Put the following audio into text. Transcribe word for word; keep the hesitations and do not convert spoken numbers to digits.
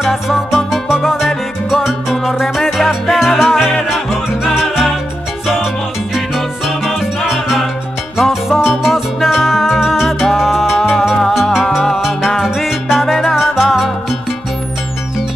Corazón con un poco de licor, tú no remedias nada. De la jornada, somos y no somos nada. No somos nada, nadita de nada.